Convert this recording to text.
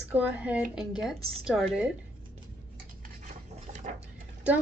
Let's go ahead and get started. Don't